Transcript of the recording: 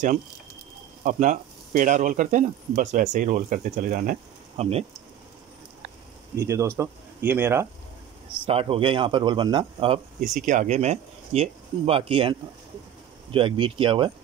हम अपना पेड़ा रोल करते हैं ना, बस वैसे ही रोल करते चले जाना है हमने। लीजिए दोस्तों, ये मेरा स्टार्ट हो गया यहाँ पर रोल बनना। अब इसी के आगे मैं ये बाकी एंड जो एग बीट किया हुआ है।